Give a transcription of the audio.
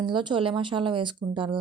ఇందులో చోలే మసాలా వేసుకుంటారు.